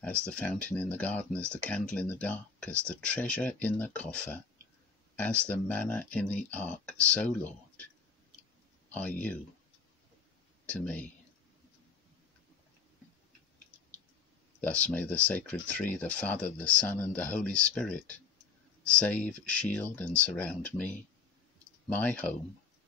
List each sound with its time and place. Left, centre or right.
0.0 s speech: centre
8.9 s speech: centre
10.7 s speech: centre
14.6 s speech: centre